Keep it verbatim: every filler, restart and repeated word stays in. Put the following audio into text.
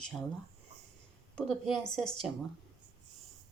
İnşallah. Bu da prenses çamı.